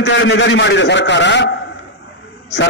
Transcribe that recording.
ಅಂತೇಳಿ ನಿಗದಿ ಮಾಡಿದೆ ಸರ್ಕಾರ.